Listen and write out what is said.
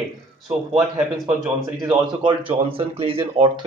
So what happens for Johnson? It is also called Johnson-Claisen ortho.